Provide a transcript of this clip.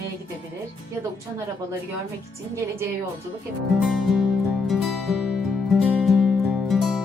Gidebilir ya da uçan arabaları görmek için geleceğe yolculuk yapabilir.